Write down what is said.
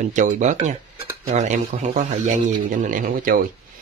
Mình chùi bớt nha, do là em cũng không có thời gian nhiều cho nên em không có chùi.